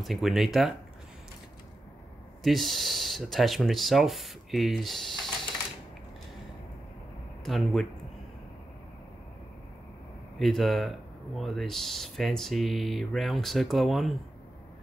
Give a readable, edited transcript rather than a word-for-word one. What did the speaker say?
Think we need that. This attachment itself is done with either one of these fancy round circular one.